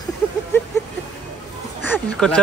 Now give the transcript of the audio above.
इसको।